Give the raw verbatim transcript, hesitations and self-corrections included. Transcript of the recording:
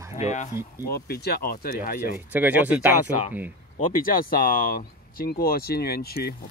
有一我比较哦，这里还有，这个就是当初，嗯，我比较少经过新园区。